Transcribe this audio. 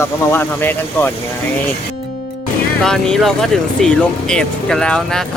เราก็มาไหว้พระแม่กันก่อนไง ตอนนี้เราก็ถึงสีลมเอ็ดกันแล้วนะ